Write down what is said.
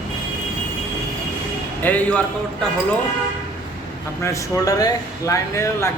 এই ওয়ার্কআউটটা হলো আপনার শোল্ডারে ক্লায়েন্টেও লাগবে।